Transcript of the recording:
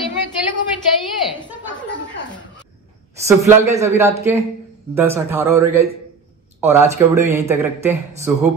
तेलुगु में चाहिए। सो फिलहाल गाइस अभी रात के 10:18 हो रहे गाइस, और आज का वीडियो यहीं तक रखते हैं। So hope.